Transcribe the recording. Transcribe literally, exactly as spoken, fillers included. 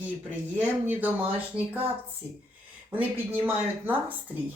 Приємні домашні капці. Вони піднімають настрій.